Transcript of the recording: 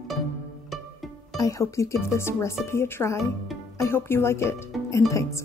I hope you give this recipe a try. I hope you like it, and thanks.